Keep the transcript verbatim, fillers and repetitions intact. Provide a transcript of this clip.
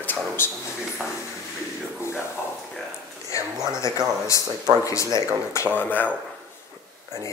Tunnels. I'm not being funny, it doesn't really look all that hard to get out, does it? Yeah, and one of the guys, they broke his leg on the climb out, and he